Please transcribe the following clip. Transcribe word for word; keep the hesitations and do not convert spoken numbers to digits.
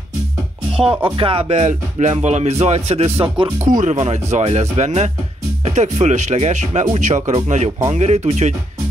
Ha a kábelen valami zajt szed össze, akkor kurva nagy zaj lesz benne. Tök fölösleges, mert úgyse akarok nagyobb hangerőt, úgyhogy.